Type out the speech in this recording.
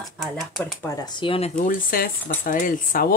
A las preparaciones dulces, vas a ver el sabor.